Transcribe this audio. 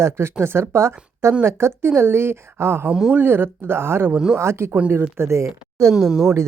ಕೃಷ್ಣ ಸರ್ಪ ತನ್ನ ಕತ್ತಿನಲ್ಲಿ ಆ ಅಮೂಲ್ಯ ರತ್ನದ ಹಾರವನ್ನು ಹಾಕಿಕೊಂಡಿರುತ್ತದೆ. ಅದನ್ನು ನೋಡಿದ.